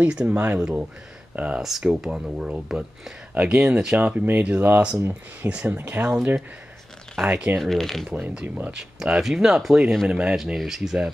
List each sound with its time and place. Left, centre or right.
0.2 s speech: centre
1.6 s speech: centre
4.0 s speech: right
7.2 s speech: right
7.5 s speech: centre
8.1 s speech: right; by 11.0 s centre